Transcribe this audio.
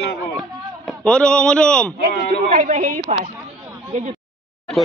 ওরকম, ওরকম।